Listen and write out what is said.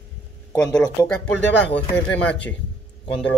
Cuando los tocas por debajo, este es el remache. Cuando lo